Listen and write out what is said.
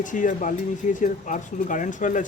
আর বালি মিশিয়েছি, আর শুধু garden soil আছে।